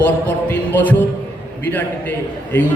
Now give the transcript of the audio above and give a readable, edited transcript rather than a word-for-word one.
পরপর 3 বছর বিরাটিতে এই।